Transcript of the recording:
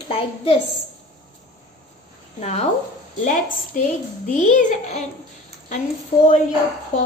Like this. Now let's take these and unfold your